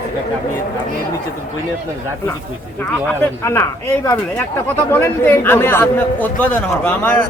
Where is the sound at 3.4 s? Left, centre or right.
Centre.